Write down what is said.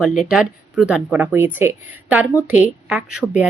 Letter প্রদান করা হয়েছে। তার মধ্যে 142।